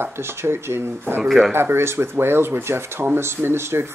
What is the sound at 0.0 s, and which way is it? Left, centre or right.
Speech, right.